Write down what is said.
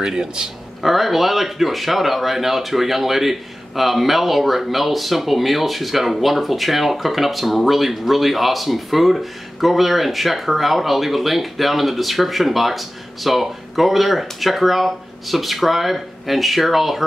Ingredients. All right, well, I'd like to do a shout out right now to a young lady, Mel over at Mel's Simple Meals. She's got a wonderful channel cooking up some really, really awesome food. Go over there and check her out. I'll leave a link down in the description box. So go over there, check her out, subscribe, and share all her